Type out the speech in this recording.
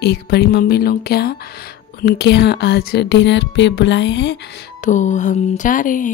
एक बड़ी मम्मी लोग के यहाँ, उनके यहाँ आज डिनर पे बुलाए हैं, तो हम जा रहे हैं।